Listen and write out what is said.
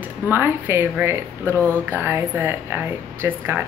My favorite little guys that I just got.